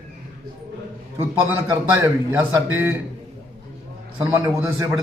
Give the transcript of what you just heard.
उत्पादन करता यावी यासाठी सन्मान्य उदयसिंह पाटील.